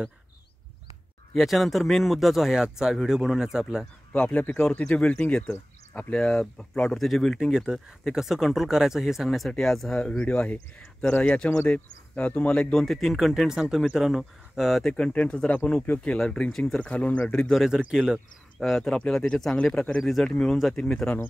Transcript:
याच्यानंतर मेन मुद्दा जो आहे आजचा व्हिडिओ बनवण्याचा आपला, तो आपल्या पिकावरती जे विल्टिंग येतं, आपल्या प्लॉटवरती जे विल्टिंग येतं ते कसं कंट्रोल करायचं हे सांगण्यासाठी आज हा व्हिडिओ आहे. तर याच्यामध्ये तुम्हाला एक 2 ते 3 कंटेंट सांगतो मित्रांनो. ते कंटेंटचा जर आपण उपयोग केला, ड्रिंचिंग जर खालून ड्रीपद्वारे जर केलं तर आपल्याला त्याचे चांगले प्रकारे रिझल्ट मिळून जातील मित्रांनो.